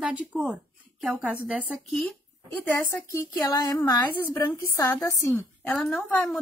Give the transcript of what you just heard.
De cor, que é o caso dessa aqui e dessa aqui, que ela é mais esbranquiçada assim. Ela não vai mudar.